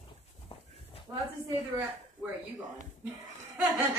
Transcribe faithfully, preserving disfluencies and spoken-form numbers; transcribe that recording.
We'll have to save the rest. Where are you going?